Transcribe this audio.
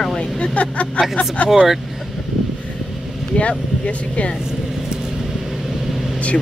Aren't we? I can support. Yep, yes you can.